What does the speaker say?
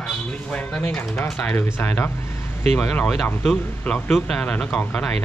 Làm liên quan tới mấy ngành đó xài được thì xài đó. Khi mà cái lõi đồng trước ra là nó còn cỡ này.